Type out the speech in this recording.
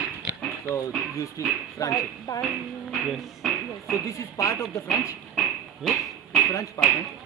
So you speak French? Yes. So this is part of the French? Yes. It's French part, huh?